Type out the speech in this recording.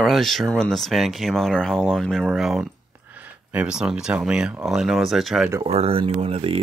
Not really sure when this fan came out or how long they were out. Maybe someone can tell me. All I know is I tried to order a new one of these.